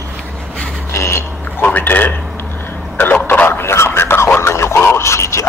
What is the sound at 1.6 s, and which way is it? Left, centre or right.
Speech, left.